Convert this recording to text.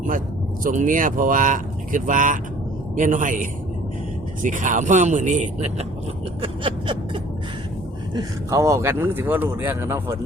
มาส่งเมียเพราะว่าคิดว่าเมียน้อย สิขามมามื้อนี้ เขาบอกกันมึงสิว่ารู้เรื่องกันเนาะฝน